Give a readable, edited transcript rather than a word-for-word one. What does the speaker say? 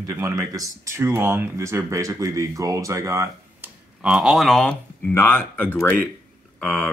Didn't want to make this too long. These are basically the golds I got. All in all, not a great